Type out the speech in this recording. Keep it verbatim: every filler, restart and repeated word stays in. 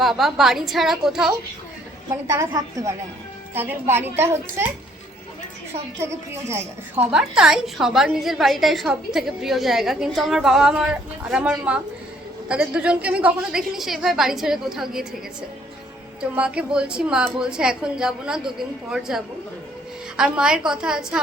বাবা বাড়ি ছাড়া কোথাও মানে তারা থাকতে পারে না, তাদের বাড়িটা হচ্ছে সব থেকে প্রিয় জায়গা সবার। তাই সবার নিজের বাড়িটাই সব থেকে প্রিয় জায়গা। কিন্তু আমার বাবা আমার আর আমার মা, তাদের দুজনকে আমি কখনো দেখিনি সেইভাবে বাড়ি ছেড়ে কোথাও গিয়ে থেকেছে। তো মাকে বলছি, মা বলছে এখন যাব না, দুদিন পর যাব। আর মায়ের কথা আছে।